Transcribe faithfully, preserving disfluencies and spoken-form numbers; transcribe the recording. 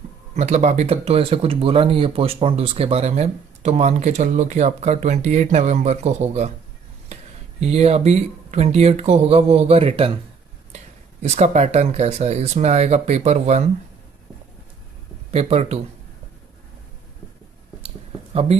मतलब अभी तक तो ऐसे कुछ बोला नहीं है पोस्टपोन्ड उसके बारे में, तो मान के चल लो कि आपका अट्ठाईस नवंबर को होगा। ये अभी अट्ठाईस को होगा, वो होगा रिटर्न। इसका पैटर्न कैसा है, इसमें आएगा paper one, paper two. अभी।